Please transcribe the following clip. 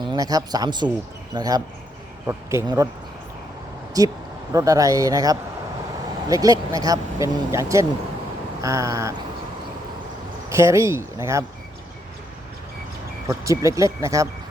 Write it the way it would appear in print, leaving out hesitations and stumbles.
นะครับสามสูบนะครับ รถเก๋งรถ จิ๊บรถอะไรนะครับ เล็กๆนะครับ เป็นอย่างเช่น แครี่นะครับ รถจิ๊บเล็ก ๆ นะครับ